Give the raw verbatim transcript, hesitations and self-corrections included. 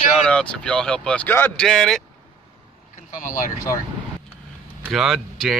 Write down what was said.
Shout outs if y'all help us. God damn it. Couldn't find my lighter, sorry. God damn.